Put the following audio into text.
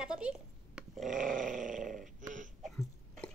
Peppa Pig.